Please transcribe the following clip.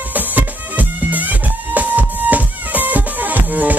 (no speech)